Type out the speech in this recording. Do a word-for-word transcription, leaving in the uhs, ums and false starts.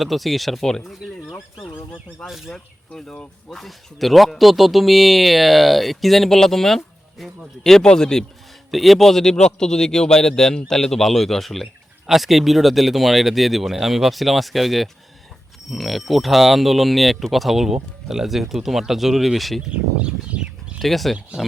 তো চিকিৎসার পরে। তো রক্ত তো তুমি আহ, কি জানি বললা তোমার এ পজিটিভ। তো এ পজিটিভ রক্ত যদি কেউ বাইরে দেন তাহলে তো ভালো হতো আসলে। আজকে এই ভিডিওটা দিলে তোমার এটা দিয়ে দিব না। আমি ভাবছিলাম আজকে ওই যে উম, কোঠা আন্দোলন নিয়ে একটু কথা বলবো, তাহলে যেহেতু তোমারটা জরুরি বেশি, ঠিক আছে। আমি।